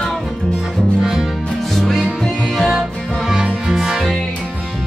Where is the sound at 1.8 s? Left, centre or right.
Centre.